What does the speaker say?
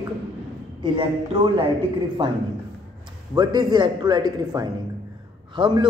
Electrolytic refining. What is electrolytic refining? हम लोग।